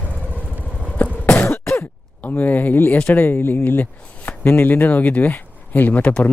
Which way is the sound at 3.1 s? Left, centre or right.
Left.